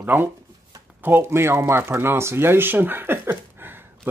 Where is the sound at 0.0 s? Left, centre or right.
Right.